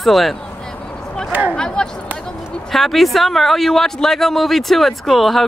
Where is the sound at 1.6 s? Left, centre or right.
Centre.